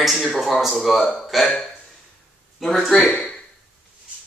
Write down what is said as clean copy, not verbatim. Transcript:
Guarantee your performance will go up, okay? Number 3.